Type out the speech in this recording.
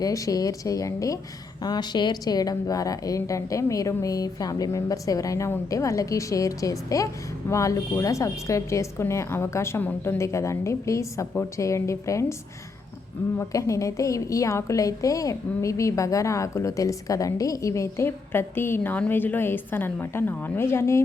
Share చేయండి. Share చేయడం ద్వారా ఏంటంటే మీరు మీ ఫ్యామిలీ మెంబర్స్ ఎవరైనా ఉంటే వాళ్ళకి షేర్ చేస్తే వాళ్ళు కూడా సబ్స్క్రైబ్ చేసుకునే అవకాశం ఉంటుంది కదండి. ప్లీజ్ సపోర్ట్ చేయండి ఫ్రెండ్స్. ఓకే, నేనైతే ఈ ఆకులైతే ఇవి బగారా ఆకులు తెలుసు కదండి. ఇవైతే ప్రతి నాన్ వెజ్లో వేస్తానమాట. నాన్ వెజ్ అనే.